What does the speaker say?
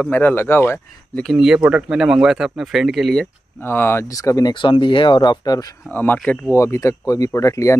मेरा लगा हुआ है, लेकिन ये प्रोडक्ट मैंने मंगवाया था अपने फ्रेंड के लिए, जिसका भी नेक्सॉन भी है और आफ्टर मार्केट वो अभी तक कोई भी प्रोडक्ट लिया।